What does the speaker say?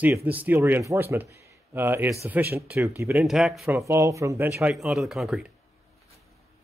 See if this steel reinforcement is sufficient to keep it intact from a fall from bench height onto the concrete.